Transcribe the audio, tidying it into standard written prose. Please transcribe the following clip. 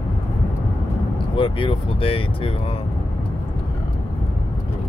What a beautiful day too, huh? Yeah.